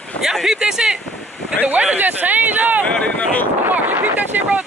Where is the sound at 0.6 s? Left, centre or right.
Centre.